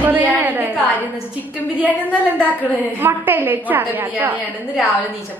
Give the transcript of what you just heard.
ബിരിയാണിന്റെ കാര്യം എന്ന് വെച്ചാൽ ചിക്കൻ ബിരിയാണി ഒന്നല്ല ഉണ്ടാക്കണേ, മുട്ടയല്ലേ? മുട്ട ബിരിയാണിയാണ്. ഇന്ന് രാവിലെ നീച്ചപ്പോ.